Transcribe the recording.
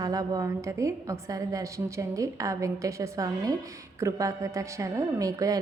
చాలా బాగుంటుంది. ఒకసారి దర్శించండి ఆ వెంకటేశ్వర స్వామిని. కృపాకటాక్షాలు మీకు.